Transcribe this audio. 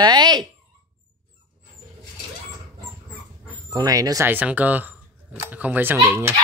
Ê! Con này nó xài xăng cơ, không phải xăng điện nha.